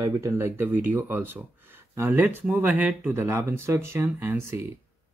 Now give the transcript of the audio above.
It and like the video also. Now let's move ahead to the lab instruction and see.